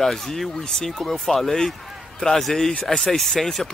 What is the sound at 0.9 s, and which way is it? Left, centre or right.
Speech, centre.